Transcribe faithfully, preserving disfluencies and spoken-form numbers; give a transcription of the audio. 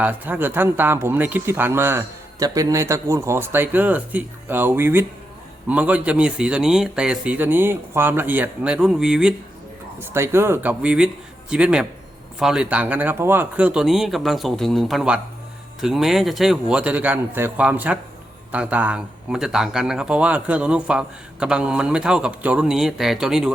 ถ้าเกิดท่านตามผมในคลิปที่ผ่านมา จะเป็นในตระกูลของ Striker ที่วีวิทมันก็จะมีสีตัวนี้ แต่สีตัวนี้ความละเอียดในรุ่น Vivid Striker กับ Vivid จี พี เอส Map ความละเอียดต่างกันนะครับ เพราะว่าเครื่องตัวนี้กำลังส่งถึง พัน วัตต์ ถึงแม้จะใช้หัวตัวเดียวกัน แต่ความชัดต่างๆ มันจะต่างกันนะครับ เพราะว่าเครื่องตัวนู้นความกำลังมันไม่เท่ากับจอรุ่นนี้ แต่จอนี้ดู